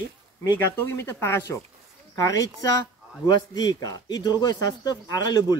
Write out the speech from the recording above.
Мы готовим это порошок. Корица, гвоздика и другой состав ара.